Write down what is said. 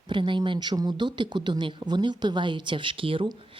При найменшому дотику до них вони впиваються в шкіру.